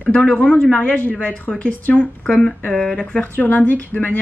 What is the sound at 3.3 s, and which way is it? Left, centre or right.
Speech, left.